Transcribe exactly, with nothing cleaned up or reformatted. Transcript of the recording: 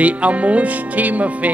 The Amush Timofey.